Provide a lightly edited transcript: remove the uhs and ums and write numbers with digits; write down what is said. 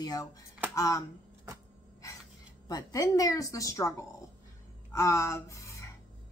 But then there's the struggle of